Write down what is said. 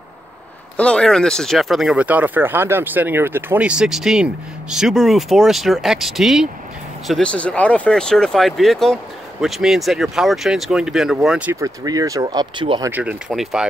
Hello, Aaron. This is Jeff Redlinger with AutoFair Honda. I'm standing here with the 2016 Subaru Forester XT. So this is an AutoFair certified vehicle, which means that your powertrain is going to be under warranty for 3 years or up to 125.